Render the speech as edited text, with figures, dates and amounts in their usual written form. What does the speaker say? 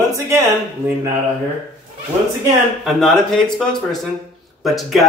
Once again, leaning out here. Once again, I'm not a paid spokesperson, but you got.